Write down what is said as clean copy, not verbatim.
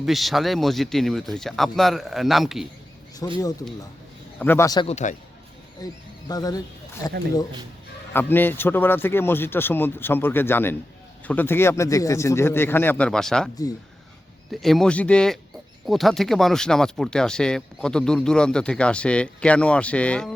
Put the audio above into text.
সালে মসজিদটি নির্মিত হয়েছে। আপনার নাম কি? শরীয়তুল্লাহ। আপনার বাসা কোথায়? এই বাজারে 1 কিলো। আপনি ছোটবেলা থেকে মসজিদটা সম্পর্কে জানেন, ছোট থেকেই আপনি দেখতেছেন, যেহেতু এখানে আপনার বাসা। জি। তো এই মসজিদে কোথা থেকে মানুষ নামাজ পড়তে আসে, কত দূর দূরান্ত থেকে আসে, কেন আসে?